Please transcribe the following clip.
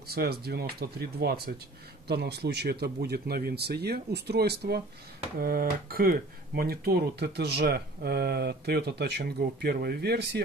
CS9320, в данном случае это будет Novin CE устройство, к монитору ТТЖ Toyota Touch and Go первой версии.